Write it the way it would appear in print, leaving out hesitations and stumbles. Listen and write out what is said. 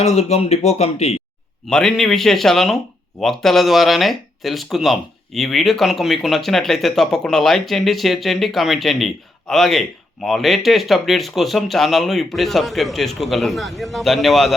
Kalyandurg depot committee. మరిన్ని విశేషాలను వక్తల ద్వారానే తెలుసుకుందాం. ఈ వీడియో కనుక మీకు నచ్చినట్లయితే తప్పకుండా లైక్ చేయండి, షేర్ చేయండి, కామెంట్ చేయండి. అలాగే మా లేటెస్ట్ అప్డేట్స్ కోసం ఛానల్ను ఇప్పుడే సబ్స్క్రైబ్ చేసుకోగలరు. ధన్యవాదాలు.